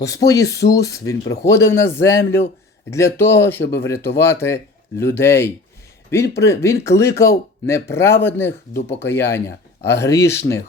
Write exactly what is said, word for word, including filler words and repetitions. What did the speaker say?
Господь Ісус, Він приходив на землю для того, щоб врятувати людей. Він, при... Він кликав не праведних до покаяння, а грішних.